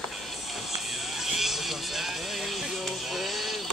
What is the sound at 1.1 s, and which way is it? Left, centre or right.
Music, centre.